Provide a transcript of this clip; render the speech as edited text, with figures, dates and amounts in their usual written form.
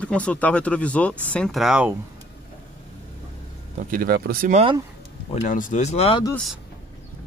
Consultar o retrovisor central. Então aqui ele vai aproximando, olhando os dois lados.